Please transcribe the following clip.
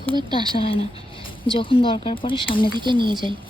খুব একটা আসা হয় না, যখন দরকার পড়ে সামনে থেকে নিয়ে যাই।